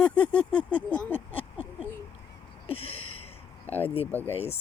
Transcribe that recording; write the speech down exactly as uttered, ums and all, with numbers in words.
Buang. Uy. Ah, di ba guys?